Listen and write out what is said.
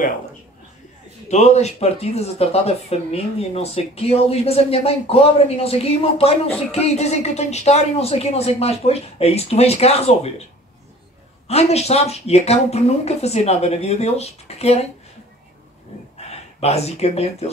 Elas. Todas partidas a tratar da família, não sei o quê. Oh Luís, mas a minha mãe cobra-me, não sei o quê, e o meu pai não sei o quê, e dizem que eu tenho de estar e não sei o quê, não sei o que mais. Pois, é isso que tu vens cá resolver. Ai, mas sabes? E acabam por nunca fazer nada na vida deles porque querem. Basicamente, eles